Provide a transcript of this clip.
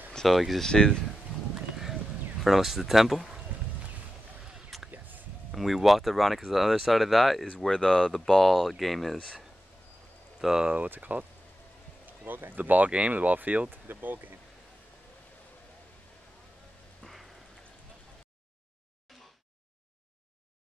So you can see in front of us is the temple. Yes. And we walked around it because the other side of that is where the ball game is. The, what's it called? The ball game? The ball game, the ball field. The ball game.